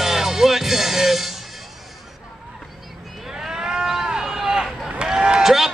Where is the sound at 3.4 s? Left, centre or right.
Right.